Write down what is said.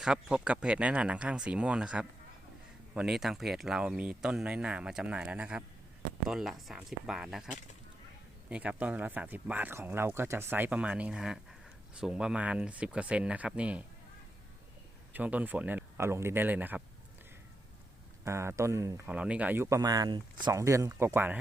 ครับพบกับเพจน้อยหน่าหนังข้างสีม่วงนะครับ วันนี้ทางเพจเรามีต้นน้อยหน่ามาจำหน่ายแล้วนะครับ ต้นละ 30 บาทนะครับ นี่ครับต้นละ 30 บาทของเราก็จะไซส์ประมาณนี้นะฮะ สูงประมาณ 10กว่าเซนนะครับนี่ ช่วงต้นฝนเนี่ยเอาลงดินได้เลยนะครับ ต้นของเรานี่ก็อายุประมาณ 2 เดือนกว่าๆนะฮะ